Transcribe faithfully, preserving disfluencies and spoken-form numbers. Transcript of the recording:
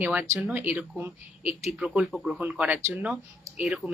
নেওয়ার জন্য, এরকম একটি প্রকল্প গ্রহণ করার জন্য, এরকম।